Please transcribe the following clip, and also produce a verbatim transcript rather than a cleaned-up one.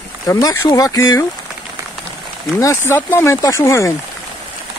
Estamos na chuva aqui, viu? E nesse exato momento tá chovendo.